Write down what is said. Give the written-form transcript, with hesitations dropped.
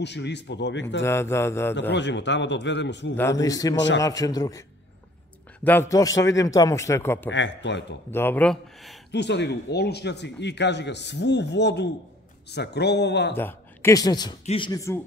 Bušili ispod objekta. Da. Da prođemo tamo, da odvedemo svu vodu. Da, niste imali način drugi. Da, to što vidim tamo što je kopano. E, to je to. Dobro. Tu sad idu olušnjaci i kaže ga svu vodu sa krovova. Da. Kišnicu. Kišnicu.